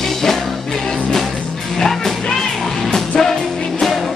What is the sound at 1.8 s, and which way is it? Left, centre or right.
Music, centre.